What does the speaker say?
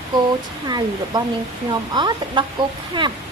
គោឆៅរបស់នាងខ្ញុំ អូទឹកដោះគោខាប់។